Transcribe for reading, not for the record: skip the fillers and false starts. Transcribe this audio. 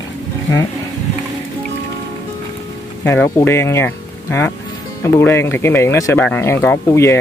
Đó. Này là ốc bươu đen nha. Đó. Ốc bươu đen thì cái miệng nó sẽ bằng, ăn còn ốc bươu vàng.